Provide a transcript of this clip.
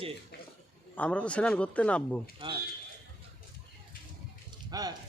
আমরা তো স্নান করতে নামবো। হ্যাঁ।